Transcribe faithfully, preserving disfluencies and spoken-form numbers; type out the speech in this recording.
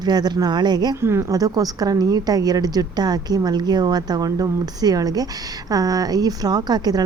ಅದ್ರ ನಾಳೆಗೆ. ಅದಕ್ಕೋಸ್ಕರ ನೀಟಾಗಿ ಎರಡು ಜುಟ್ಟು ಹಾಕಿ ಮಲ್ಲಿಗೆ ಹೂವು ತಗೊಂಡು ಮುಡಿಸಿ ಅವಳಿಗೆ ಈ ಫ್ರಾಕ್ ಹಾಕಿದ್ರಲ್ಲ.